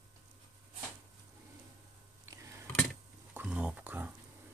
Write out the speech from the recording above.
Кнопка.